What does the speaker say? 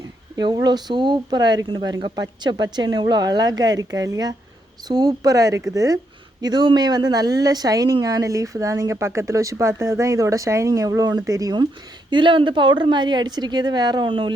எவ்வளோ சூப்பராக இருக்குன்னு பாருங்கள். பச்சை பச்சைன்னு எவ்வளோ அழகாக இருக்கா இல்லையா? சூப்பராக இருக்குது. இதுவுமே வந்து நல்ல ஷைனிங்கான லீஃப் தான். நீங்கள் பக்கத்தில் வச்சு பார்த்தா தான் இதோட ஷைனிங் எவ்வளோன்னு தெரியும். இதில் வந்து பவுடர் மாதிரி அடிச்சிருக்கிறது வேறு ஒன்றும்.